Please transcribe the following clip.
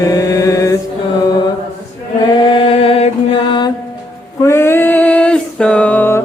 Christus regnat, Christus.